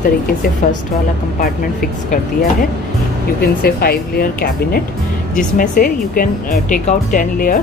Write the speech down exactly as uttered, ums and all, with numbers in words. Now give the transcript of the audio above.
तरीके से फर्स्ट वाला कंपार्टमेंट फिक्स कर दिया है। You can say five layer cabinet, जिसमें से you can take out ten layer.